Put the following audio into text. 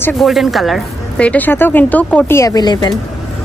Golden colour, তো এটার সাথেও কিন্তু কোটি অ্যাভেলেবেল।